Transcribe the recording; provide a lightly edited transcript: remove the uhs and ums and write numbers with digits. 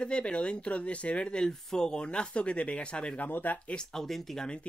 Pero dentro de ese verde el fogonazo que te pega esa bergamota es auténticamente